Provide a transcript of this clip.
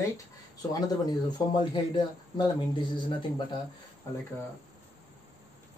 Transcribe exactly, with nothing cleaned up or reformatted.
Right. So another one is formaldehyde melamine. This is nothing but a, like a.